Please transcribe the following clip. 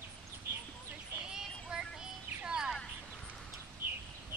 Proceed working trot.